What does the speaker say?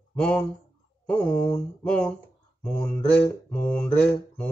3 3 3 3 3.